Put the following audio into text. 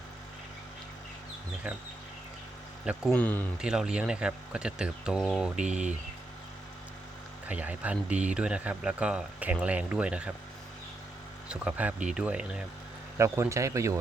นะครับ แล้วกุ้งที่เราเลี้ยงนะครับ ก็จะเติบโตดี ขยายพันธุ์ดีด้วยนะครับ แล้วก็แข็งแรงด้วยนะครับ สุขภาพดีด้วยนะครับ เราควรใช้ประโยชน์